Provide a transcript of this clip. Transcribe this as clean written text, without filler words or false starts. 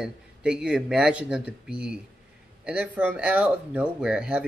that you imagine them to be, and then from out of nowhere have